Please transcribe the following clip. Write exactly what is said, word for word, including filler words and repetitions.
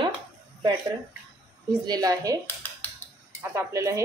Batter भिजलेलं आहे. आता आपल्याला हे.